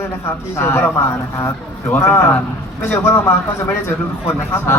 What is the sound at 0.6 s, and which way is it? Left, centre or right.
Speech, left.